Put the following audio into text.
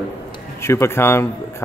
Chupacabra.